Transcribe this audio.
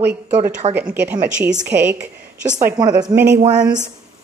Go to Target and get him a cheesecake, just like one of those mini ones.